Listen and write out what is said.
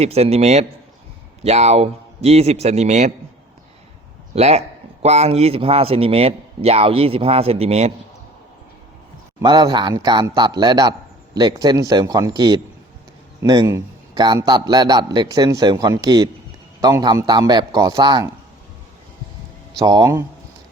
เซนติเมตร ยาว 20 เซนติเมตร และกว้าง 25 เซนติเมตร ยาว 25 เซนติเมตร มาตรฐานการตัดและดัดเหล็กเส้นเสริมคอนกรีต 1. การตัดและดัดเหล็กเส้นเสริมคอนกรีต ต้องทำตามแบบก่อสร้าง 2.